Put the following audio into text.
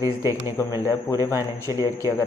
देखने को मिल रहा है। पूरे फाइनेंशियल ईयर की अगर।